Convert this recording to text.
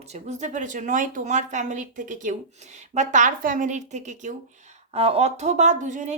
বুঝতে পেরেছো? নয় তোমার ফ্যামিলির থেকে কেউ বা তার ফ্যামিলির থেকে কেউ, অথবা দুজনের।